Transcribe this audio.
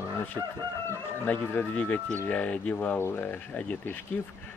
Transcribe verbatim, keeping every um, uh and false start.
Значит, на гидродвигатель я одевал одетый шкив.